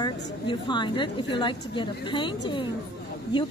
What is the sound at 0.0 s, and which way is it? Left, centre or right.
A woman's voice, centre.